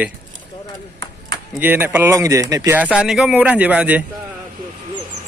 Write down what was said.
Nggih, nek pelung nggih. Nek biasa niku murah nggih, Pak nggih.